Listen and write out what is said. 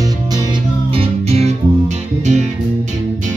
(no speech)